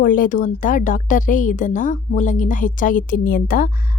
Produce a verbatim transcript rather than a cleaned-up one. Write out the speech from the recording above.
ಒಳ್ಳೆಯದು ಅಂತ ಡಾಕ್ಟರೇ ಇದನ್ನು ಮೂಲಂಗಿನ ಹೆಚ್ಚಾಗಿ ತಿನ್ನಿ ಅಂತ.